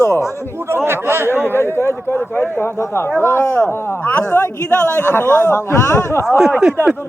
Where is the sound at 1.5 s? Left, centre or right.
Left.